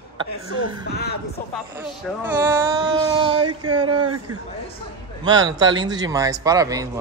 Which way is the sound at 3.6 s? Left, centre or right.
Right.